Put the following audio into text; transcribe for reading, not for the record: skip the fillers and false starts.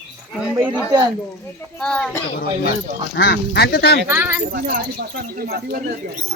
Mumbai return. हा, आणतो, थांब.